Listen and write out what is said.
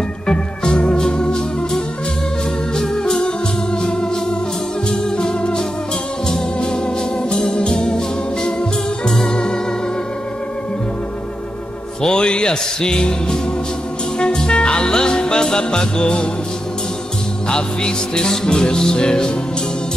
Foi assim, a lâmpada apagou, a vista escureceu.